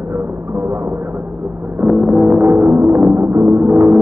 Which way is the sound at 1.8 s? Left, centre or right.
Centre.